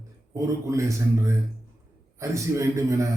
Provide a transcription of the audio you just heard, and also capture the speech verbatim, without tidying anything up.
ஊருக்குள்ளே சென்று அரிசி வேண்டும் என.